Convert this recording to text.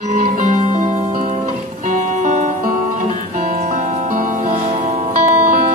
(no speech)